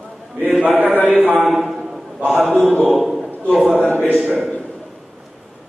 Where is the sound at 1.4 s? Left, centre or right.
Centre.